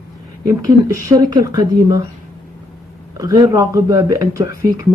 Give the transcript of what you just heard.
يمكن الشركة القديمة غير راغبة بأن تعفيك.